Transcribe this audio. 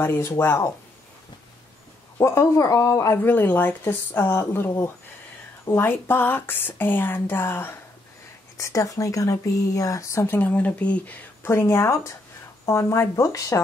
As well. Well, overall, I really like this little Lightbox, and it's definitely going to be something I'm going to be putting out on my bookshelf.